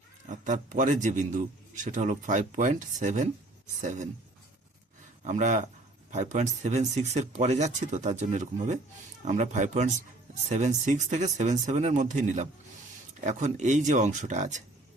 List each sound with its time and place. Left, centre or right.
0.3 s a man's voice: right
5.2 s a man's voice: right